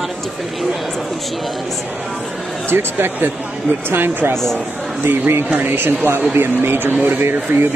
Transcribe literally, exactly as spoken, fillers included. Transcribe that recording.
Of different angles of who she is. Do you expect that with time travel, the reincarnation plot will be a major motivator for you?